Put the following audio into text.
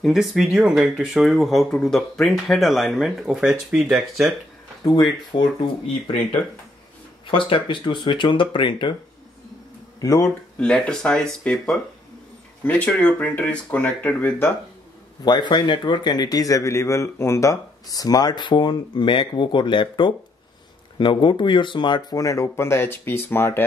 In this video, I'm going to show you how to do the print head alignment of HP DeskJet 2842E printer. First step is to switch on the printer, load letter size paper. Make sure your printer is connected with the Wi-Fi network and it is available on the smartphone, MacBook or laptop. Now go to your smartphone and open the HP Smart